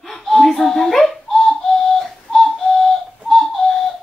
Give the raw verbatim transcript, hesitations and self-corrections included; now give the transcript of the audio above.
Vous les entendez?